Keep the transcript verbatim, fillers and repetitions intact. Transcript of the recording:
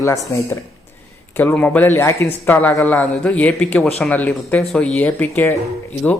ಸ್ನೇಹಿತರೆ. ಕೆಲವರು ಮೊಬೈಲಲ್ಲಿ ಯಾಕೆ ಇನ್ಸ್ಟಾಲ್ ಆಗಲ್ಲ ಅನ್ನೋದು A P K ವರ್ಷನಲ್ಲಿರುತ್ತೆ. So ಈ A P K ಇದು.